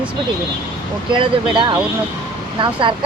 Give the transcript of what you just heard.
ನಿಲ್ಲಿಸ್ಬಿಟ್ಟಿದ್ದೀನಿ. ಕೇಳೋದು ಬೇಡ ಅವ್ರನ್ನ. ನಾವು ಸರ್ಕಾರ.